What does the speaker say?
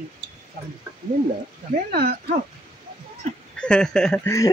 Mena. Mena. Hao.